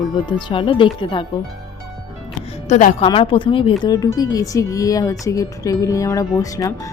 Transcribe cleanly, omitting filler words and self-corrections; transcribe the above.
বলবো। তো চলো দেখতে থাকো। তো দেখো আমরা প্রথমেই ভেতরে ঢুকে গিয়েছি, গিয়ে হচ্ছে গিয়ে একটু টেবিল নিয়ে আমরা বসলাম।